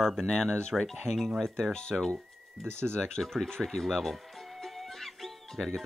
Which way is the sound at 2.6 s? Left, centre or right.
Right.